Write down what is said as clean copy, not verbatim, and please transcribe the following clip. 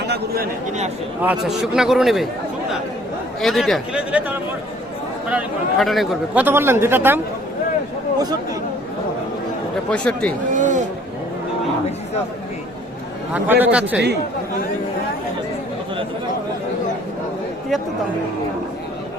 আচ্ছা, শুকনা গরু নেবে এই দুইটা, ফাটানি করবে। কত বললেন দুইটার দাম? এটা 65। আর কত চাচ্ছে?